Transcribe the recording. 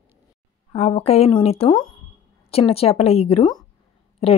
ఆవకాయ నూనెతో చిన్న చేపల ఇగురు.